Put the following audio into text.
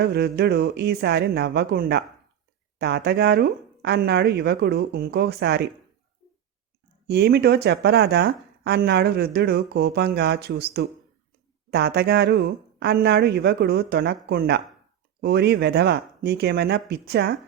వృద్ధుడు ఈసారి నవ్వకుండా. తాతగారు అన్నాడు యువకుడు ఇంకోసారి. ఏమిటో చెప్పరాదా అన్నాడు వృద్ధుడు కోపంగా చూస్తూ. తాతగారు అన్నాడు యువకుడు తొణక్కుండా. ఓరి వెధవ, నీకేమైనా పిచ్చా?